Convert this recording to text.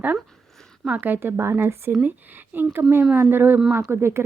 మాకైతే బాగా నచ్చింది. ఇంకా మేము అందరూ మాకు దగ్గర.